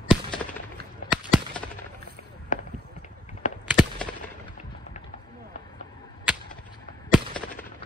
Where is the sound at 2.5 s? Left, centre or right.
Left.